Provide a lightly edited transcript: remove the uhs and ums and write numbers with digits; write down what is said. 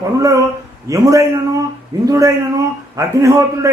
పనులు యముడైనను ఇంద్రుడైనను అగ్నిహోత్రుడైన.